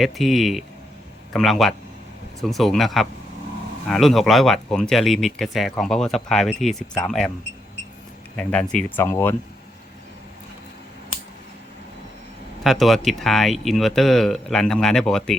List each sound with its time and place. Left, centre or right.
0.0 s speech: centre
8.4 s speech: centre
12.6 s speech: centre